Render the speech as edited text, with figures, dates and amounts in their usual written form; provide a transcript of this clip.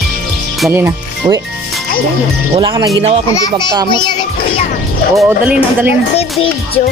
Dali na. Uwi. Wala ka nang ginawa kundi magkamot. Oo, dali na, dali na. Video.